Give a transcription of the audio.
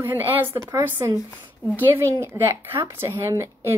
Him as the person giving that cup to him.